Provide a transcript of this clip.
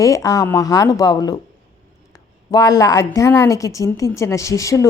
ఆ మహానుభావులు. వాళ్ళ అజ్ఞానానికి చింతించిన శిష్యులు.